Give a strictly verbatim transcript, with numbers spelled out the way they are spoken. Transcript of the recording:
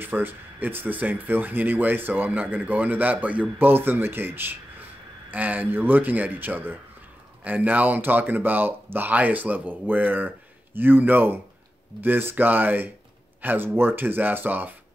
First. It's the same feeling anyway, so I'm not gonna go into that, but you're both in the cage and you're looking at each other. And now I'm talking about the highest level where you know this guy has worked his ass off.